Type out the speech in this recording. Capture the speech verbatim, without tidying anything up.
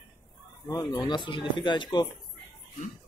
Ладно, у нас уже дофига очков.